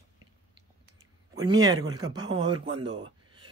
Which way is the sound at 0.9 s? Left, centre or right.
Centre.